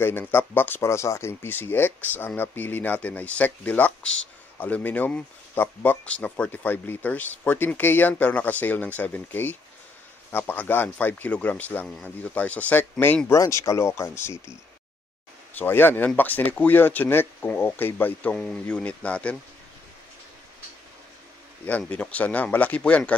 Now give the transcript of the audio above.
Ng top box para sa aking PCX. Ang napili natin ay SEC Deluxe Aluminum top box na 45 liters. 14K yan pero naka-sale ng 7K. Napakagaan, 5 kilograms lang. Nandito tayo sa SEC Main Branch, Caloocan City. So ayan, in-unbox ni Kuya, chinek kung okay ba itong unit natin. Ayan, binuksan na. Malaki po yan.